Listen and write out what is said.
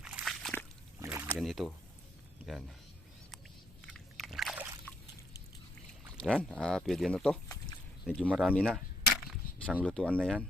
Yan, ganito. Yan. Yan, pwede na to. Medyo marami na. Isang lutuan na yan.